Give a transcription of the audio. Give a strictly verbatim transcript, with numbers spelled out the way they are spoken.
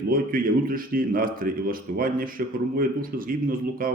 Плоттю є внутрішній настрій і влаштування, що формує душу згідно з лукавим.